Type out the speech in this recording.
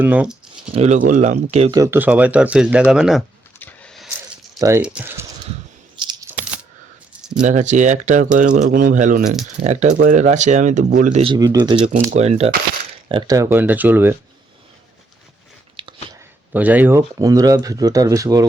জন্য এগুলো করলাম। কেউ কেউ তো, সবাই তো আর ফেস দেখাবে না, তাই দেখাচ্ছি। একটা কয়েনের কোনো ভ্যালু নেই, একটা কয়েনের আছে, আমি তো বলে দিয়েছি ভিডিওতে যে কোন কয়েনটা, একটা কয়েনটা চলবে। তো যাই হোক বন্ধুরা, ভিডিওটা আর বেশি বড়।